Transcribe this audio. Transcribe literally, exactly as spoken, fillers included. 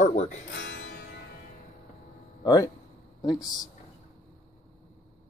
Artwork. All right, thanks.